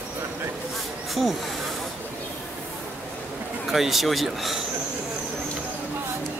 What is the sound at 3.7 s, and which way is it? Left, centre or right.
Speech, centre.